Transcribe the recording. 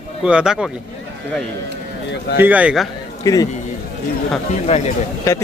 दाखवा की. ही गाय आहे का? किती? तीन राहिले. ह्या.